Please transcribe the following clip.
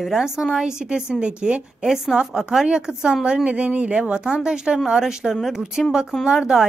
Evren Sanayi sitesindeki esnaf akaryakıt zamları nedeniyle vatandaşların araçlarını rutin bakımlar dahil.